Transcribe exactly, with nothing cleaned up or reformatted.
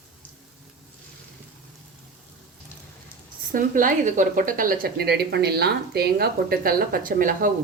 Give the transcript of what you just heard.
சிம்பிளாக இதுக்கு ஒரு பொட்டுக்கடலை சட்னி ரெடி பண்ணிடலாம். தேங்காய், பொட்டுக்கடலை, பச்சை மிளகாய்.